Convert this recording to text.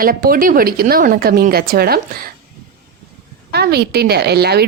നല്ല പൊടി പൊടിക്കുന്ന ഉണക്കമീൻ കച്ചവടം. ആ വീട്ടിന്റെ എല്ലാ വീടും.